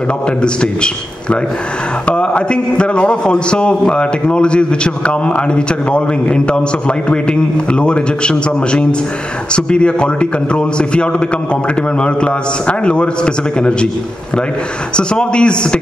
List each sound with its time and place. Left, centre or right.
2.0 s a man's voice: left
15.0 s a man's voice: left